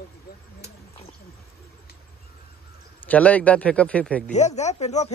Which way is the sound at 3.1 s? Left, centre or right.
Centre.